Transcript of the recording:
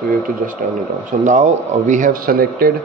We have to just turn it on. So now we have selected.